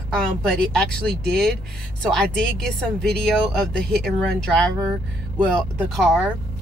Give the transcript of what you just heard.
But it actually did. So I did get some video of the hit and run driver, well, the car.